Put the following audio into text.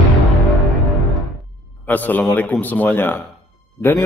Assalamualaikum semuanya. Daniel.